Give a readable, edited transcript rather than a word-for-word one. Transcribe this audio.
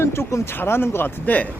조금 잘하는 것 같은데.